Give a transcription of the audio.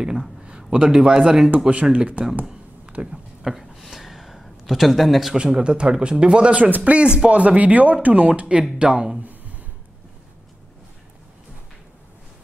ठीक है ना, वो तो divisor into question लिखते हैं हम, ठीक है, ओके। तो चलते हैं नेक्स्ट क्वेश्चन करते हैं, third question. Before the students please pause the video to note it down.